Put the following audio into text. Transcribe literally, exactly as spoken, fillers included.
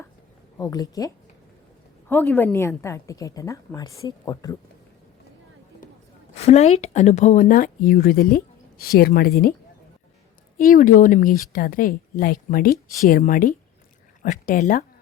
ಹೋಗಲಿಕ್ಕೆ. ಹೋಗಿ ಬನ್ನಿ ಅಂತ ಟಿಕೆಟನ್ನು ಮಾಡಿಸಿ ಕೊಟ್ಟರು. ಫ್ಲೈಟ್ ಅನುಭವವನ್ನು ಈ ವಿಡಿಯೋದಲ್ಲಿ ಶೇರ್ ಮಾಡಿದ್ದೀನಿ. ಈ ವಿಡಿಯೋ ನಿಮಗೆ ಇಷ್ಟ ಆದರೆ ಲೈಕ್ ಮಾಡಿ, ಶೇರ್ ಮಾಡಿ. ಅಷ್ಟೇ ಅಲ್ಲ.